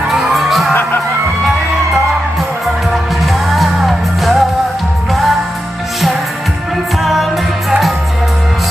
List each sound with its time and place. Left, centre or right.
0.1 s music: centre
0.7 s music: left
3.5 s music: centre
7.0 s music: centre